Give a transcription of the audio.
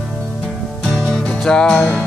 The tide.